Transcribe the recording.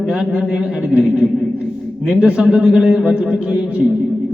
ഞാൻ നിന്നെ അനുഗ്രഹിക്കും, നിന്റെ സന്തതികളെ വർദ്ധിപ്പിക്കുകയും ചെയ്യും.